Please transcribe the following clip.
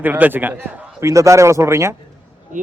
எடுத்து வச்சுக்கேன். இப்போ இந்த தார் எவ்வளோ சொல்கிறீங்க?